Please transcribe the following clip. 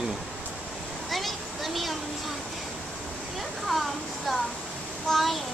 Let me talk. Here comes the lion.